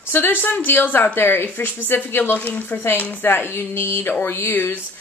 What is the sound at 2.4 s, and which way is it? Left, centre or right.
Speech, left.